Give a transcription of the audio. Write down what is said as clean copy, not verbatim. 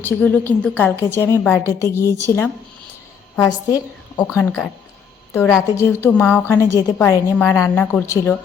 লুচিগুলো কিন্তু কালকে যে আমি বার্থডেতে গিয়েছিলাম ভাস্তির ওখানকার। তো রাতে যেহেতু মা ওখানে যেতে পারেনি, মা রান্না করছিল।